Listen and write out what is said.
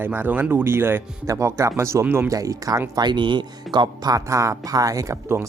มาตรงนั้นดูดีเลย แต่พอกลับมาสวมนวมใหญ่อีกครั้งไฟต์นี้ก็พลาดท่าพ่ายให้กับตวง